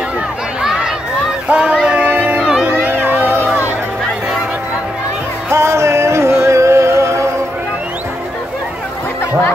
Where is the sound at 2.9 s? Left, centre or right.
Right.